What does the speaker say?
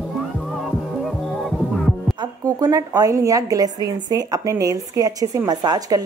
अब coconut oil या glycerine से अपने नेल्स के अच्छे से मसाज कर।